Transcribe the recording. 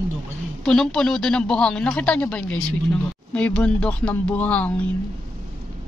Punong-puno doon ng buhangin. Nakita niyo ba yun, guys? Wait lang. May bundok ng buhangin.